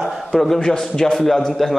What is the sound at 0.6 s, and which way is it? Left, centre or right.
A man's voice, centre.